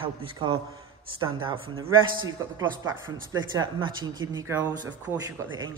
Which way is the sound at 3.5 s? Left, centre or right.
Centre.